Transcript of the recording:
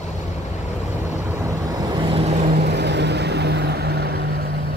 (no speech)